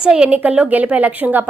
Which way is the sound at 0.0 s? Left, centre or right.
Centre.